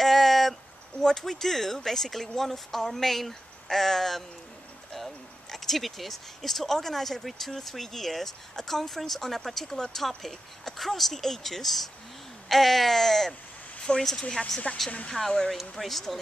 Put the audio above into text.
What we do, basically one of our main activities, is to organize every 2 or 3 years a conference on a particular topic across the ages. For instance, we had Seduction and Power in Bristol.